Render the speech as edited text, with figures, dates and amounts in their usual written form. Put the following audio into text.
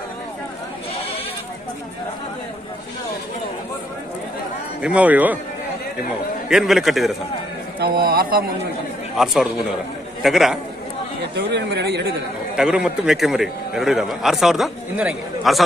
ನಿಮ್ಮವು ಇವು? ನಿಮ್ಮವು ಏನ್ ಬೆಲೆ ಕಟ್ಟಿದ್ದೀರಾ ಸರ್? ನಾವು 6300. 6300. ಟಗರ? ಟಗರು ಮತ್ತು ಮೇಕೆ ಮರಿ ಎರಡು ಇದಾವೆ. 6200. 200. 6000.